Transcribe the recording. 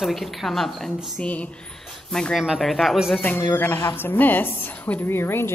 So we could come up and see my grandmother. That was the thing we were gonna have to miss with rearranging.